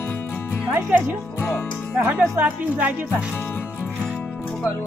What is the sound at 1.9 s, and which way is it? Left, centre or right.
Speech, right.